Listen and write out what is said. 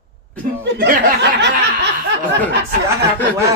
See, I have to laugh.